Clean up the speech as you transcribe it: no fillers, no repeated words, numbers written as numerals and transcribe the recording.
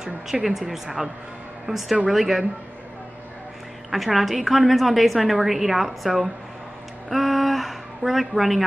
Chicken Caesar salad. It was still really good. I try not to eat condiments on days when I know we're gonna eat out, so we're like running